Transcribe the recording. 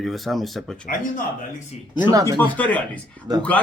Ви самі все почули. А не надо, Алексей, чтоб не Не надо, не. повторялись. Да. У.